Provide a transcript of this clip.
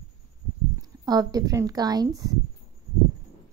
of different kinds.